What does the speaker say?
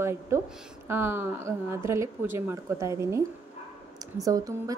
ಇಟ್ಟು ಅದರಲ್ಲೇ ಪೂಜೆ ಮಾಡ್ಕೋತಾ ಇದ್ದೀನಿ. ಸೊ ತುಂಬ.